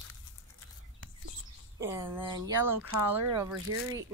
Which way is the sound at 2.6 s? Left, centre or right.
Right.